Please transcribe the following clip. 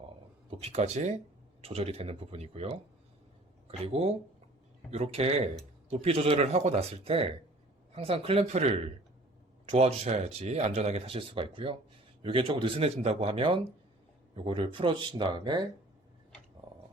높이까지 조절이 되는 부분이고요. 그리고 이렇게 높이 조절을 하고 났을 때 항상 클램프를 조아주셔야지 안전하게 타실 수가 있고요. 이게 조금 느슨해진다고 하면 요거를 풀어주신 다음에